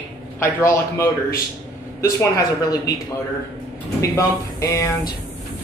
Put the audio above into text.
Hydraulic motors. This one has a really weak motor. Big bump, and